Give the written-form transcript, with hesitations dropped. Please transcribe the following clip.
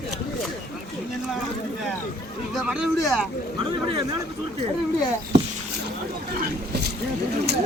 இந்த மடல் விடு.